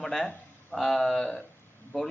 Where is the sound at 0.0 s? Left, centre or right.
Centre.